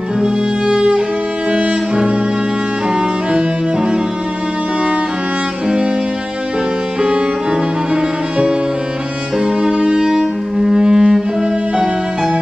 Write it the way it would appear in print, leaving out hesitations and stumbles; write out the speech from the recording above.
(no speech)